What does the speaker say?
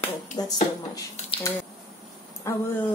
Oh, that's too much. And I will